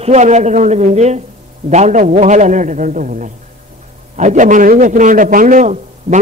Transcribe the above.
అనేటటువంటిది ఉంది, దాంట్లో ఊహలు అనేటటువంటివి ఉన్నాయి. అయితే మనం ఏం చేస్తున్నామంటే పనులు.